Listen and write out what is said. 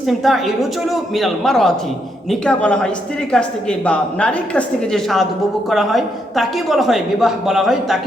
ইস্তিমতা রজুলু মিনাল মারাতি, নিকাহ বলা হয় স্ত্রীর কাছ থেকে বা নারীর কাছ থেকে যে স্বাদ উপভোগ করা হয় তাকে বলা হয় বিবাহ বলা হয়, তাকে।